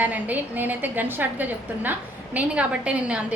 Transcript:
అండి. నేనైతే గన్ షాట్గా చెప్తున్నా, నేను కాబట్టి నేను అంత.